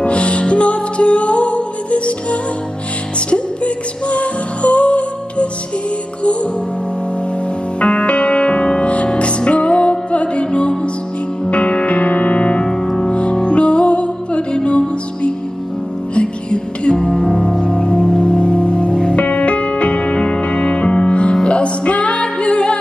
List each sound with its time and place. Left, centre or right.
0.0 s music: left
3.3 s music: left
7.8 s music: left